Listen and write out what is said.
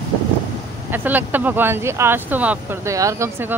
ऐसा लगता है भगवान जी आज तो माफ़ कर दो यार कम से कम।